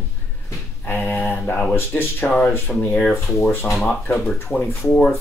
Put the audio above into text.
And I was discharged from the Air Force on October 24th,